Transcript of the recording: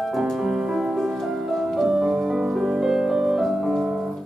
(no speech)